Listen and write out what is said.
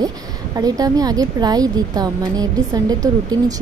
আর এটা আমি আগে প্রায় দিতাম, মানে এভরি সানডে তো রুটিনই ছিল।